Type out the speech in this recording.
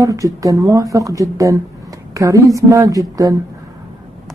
جدا، واثق جدا، كاريزما جدا.